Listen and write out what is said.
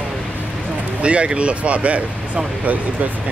You gotta get a little far back. It's on.